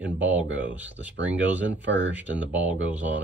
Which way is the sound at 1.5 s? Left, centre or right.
Centre.